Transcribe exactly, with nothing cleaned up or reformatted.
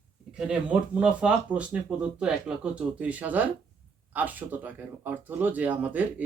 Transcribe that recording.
এখানে মোট মুনাফা প্রশ্নে প্রদত্ত এক লক্ষ চৌত্রিশ হাজার আটশত টাকার অর্থ হলো যে আমাদের।